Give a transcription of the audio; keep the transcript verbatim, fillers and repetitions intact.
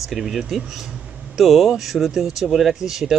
আজকের ভিডিওটি। তো শুরুতে হচ্ছে বলে রাখি, সেটা।